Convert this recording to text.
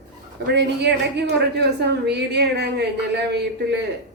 അപ്പോഴെനിക്ക് ഇടയ്ക്ക് കുറച്ച് ദിവസം വീഡിയോ ഇടാൻ കഴിഞ്ഞില്ല. വീട്ടിൽ.